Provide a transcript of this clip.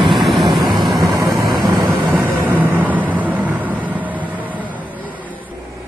(no speech)